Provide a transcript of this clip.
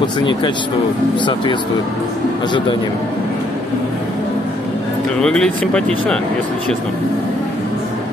По цене и качеству соответствует ожиданиям. Выглядит симпатично, если честно.